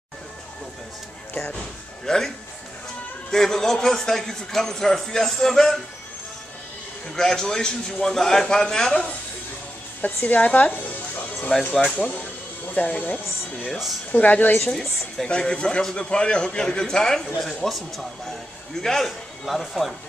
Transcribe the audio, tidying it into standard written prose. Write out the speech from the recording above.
Lopez. Good. You ready? David Lopez, thank you for coming to our Fiesta event. Congratulations, you won the iPod Nano. Let's see the iPod. It's a nice black one. Very nice. Yes. Congratulations. Thank you for coming to the party. I hope you had a good time. It was an awesome time. You got it. A lot of fun.